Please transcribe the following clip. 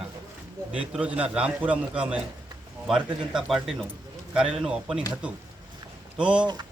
દેત્રોજના રામપુરા મુકામે ભારતીય જનતા પાર્ટીનું કાર્યાલયનું ઓપનિંગ હતું, તો.